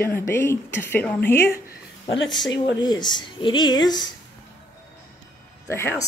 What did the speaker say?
Going to be to fit on here, but let's see what it is. It is the House.